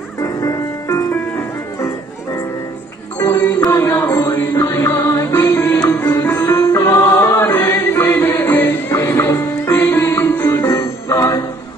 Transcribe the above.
Oynaya oynaya gelin çocuklar, el ele el ele gelin çocuklar.